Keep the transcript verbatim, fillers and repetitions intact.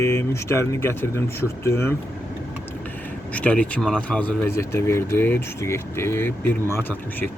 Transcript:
Müştərini gətirdim, düşürtdüm. Müştəri iki manat hazır vəziyyətdə verdi, düşdü getdi. bir manat altmış yeddi.